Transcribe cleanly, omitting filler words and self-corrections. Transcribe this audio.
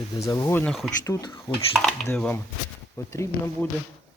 Де завгодно, хоч тут, хоч де вам потрібно буде.